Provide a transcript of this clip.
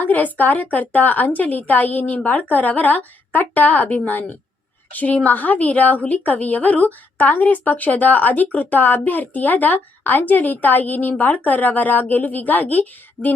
ಕಾಂಗ್ರೆಸ್ ಕಾರ್ಯಕರ್ತ ಅಂಜಲಿ ತಾಯಿ ನಿಂಬಾಳ್ಕರ್ ಅವರ ಕಟ್ಟ ಅಭಿಮಾನಿ. ಶ್ರೀ ಮಹಾವೀರ ಹುಲಿಕವಿಯವರು ಕಾಂಗ್ರೆಸ್ ಪಕ್ಷದ ಅಧಿಕೃತ ಅಭ್ಯರ್ಥಿಯಾದ ಅಂಜಲಿ ತಾಯಿ ನಿಂಬಾಳ್ಕರ್ ಅವರ ಗೆಲುವಿಗಾಗಿ.